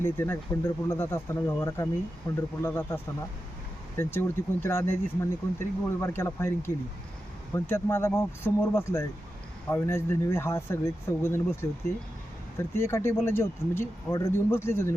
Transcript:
ते ना पंढरपूरला जात असताना, व्यवहारकामी पंढरपूरला जात असताना त्यांच्यावरती कोणतरी अज्ञात इसमांनी कोणतरी गोळीबार केला, फायरिंग केली. पण त्यात माझा भाऊ समोर बसला आहे, अविनाश धनवे. हा सगळे चौघजण बसले होते. तर ते एका टेबलला जेवतात, म्हणजे ऑर्डर देऊन बसलेच होते.